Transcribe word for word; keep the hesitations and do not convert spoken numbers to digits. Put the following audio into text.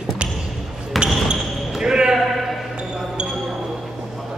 Shooter.